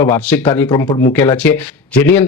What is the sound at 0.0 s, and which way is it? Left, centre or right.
Speech, centre.